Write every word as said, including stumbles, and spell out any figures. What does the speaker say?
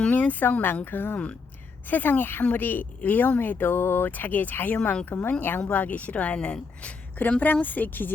국민성만큼 세상이 아무리 위험해도 자기의 자유만큼은 양보하기 싫어하는 그런 프랑스의 기질.